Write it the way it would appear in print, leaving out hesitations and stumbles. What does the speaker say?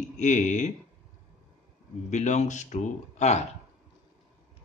A belongs to R.